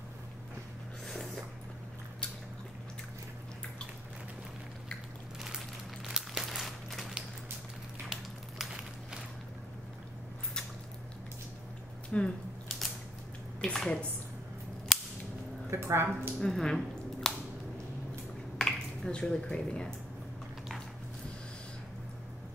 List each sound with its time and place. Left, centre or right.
1.0 s a sound: centre
6.0 s crumpling: centre
8.1 s a sound: centre
12.1 s speech: centre
12.6 s typewriter: centre
13.6 s a woman's voice: centre
14.9 s cap gun: centre
15.7 s speech: right
16.3 s speech: centre
18.6 s a sound: centre